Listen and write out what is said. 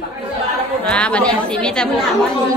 ມາ ບັດນີ້ຊິມີແຕ່ຜູ້